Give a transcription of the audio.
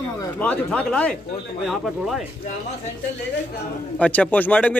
वहाँ से उठा के लाए और यहाँ पर तोड़ा है। अच्छा, पोस्टमार्टम।